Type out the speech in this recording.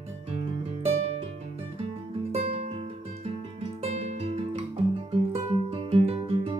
(no speech)